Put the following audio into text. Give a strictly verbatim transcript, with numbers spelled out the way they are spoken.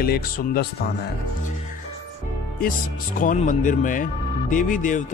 लिए एक सुंदर स्थान है। इस इस्कॉन मंदिर में देवी देवता।